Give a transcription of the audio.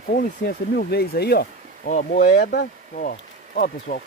Com licença mil vezes aí, ó. Ó, moeda, ó. Ó, pessoal,